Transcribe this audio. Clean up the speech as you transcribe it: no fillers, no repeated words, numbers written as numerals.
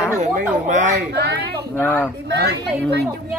Mấy người mai. À.